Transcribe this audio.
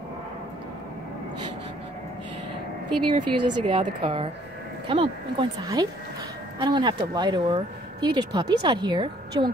Phoebe refuses to get out of the car. Come on, I'm going inside. I don't want to have to lie to her. Phoebe, there's puppies out here. Do you want